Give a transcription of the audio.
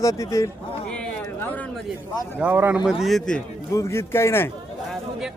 जाती ते? गावरानमध्ये येते. दूध गीत काही नाही.